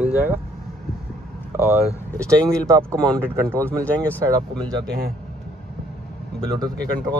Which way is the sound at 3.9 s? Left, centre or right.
Centre.